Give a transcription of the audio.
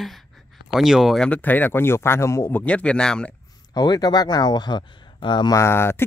Có nhiều em Đức thấy là có nhiều fan hâm mộ bậc nhất Việt Nam đấy. Hầu hết các bác nào mà thích.